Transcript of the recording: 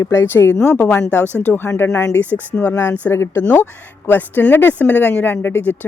Multiply ചെയ്യുന്നു. അപ്പോൾ 1296 എന്ന് പറഞ്ഞ ആൻസർ കിട്ടുന്നു. ക്വസ്റ്റ്യനിൽ ഡെസിമൽ കഴിഞ്ഞ് രണ്ട് ഡിജിറ്റ്.